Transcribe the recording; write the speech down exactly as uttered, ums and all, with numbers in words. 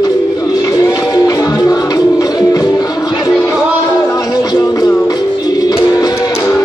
Regional.